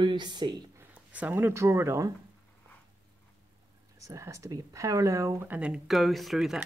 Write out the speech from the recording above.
C. So I'm going to draw it on. So it has to be a parallel and then go through that.